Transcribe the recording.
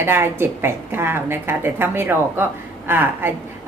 ได้ 789 นะคะ แต่ถ้าไม่รอก็